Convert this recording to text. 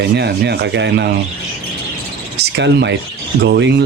Yan, kagaya ng skull mite, going.